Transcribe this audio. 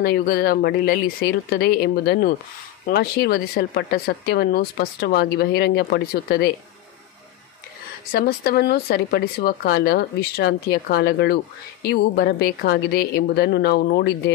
ಯುಗದ ಮಡಿಲಲ್ಲಿ ಸೇರುತ್ತದೆ ಎಂಬುದನ್ನು ಆಶೀರ್ವದಿಸಲ್ಪಟ್ಟ ಸತ್ಯವನ್ನು ಸ್ಪಷ್ಟವಾಗಿ ಬಹಿರಂಗಪಡಿಸುತ್ತದೆ. ಸಮಸ್ತವನ್ನು ಸರಿಪಡಿಸುವ ಕಾಲ, ವಿಶ್ರಾಂತಿಯ ಕಾಲಗಳು ಇವು ಬರಬೇಕಾಗಿದೆ ಎಂಬುದನ್ನು ನಾವು ನೋಡಿದ್ದೇವೆ.